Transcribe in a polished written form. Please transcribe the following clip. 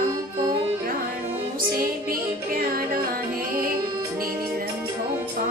हमको प्राणों से भी प्यारा है, निर्ग्रंथों का।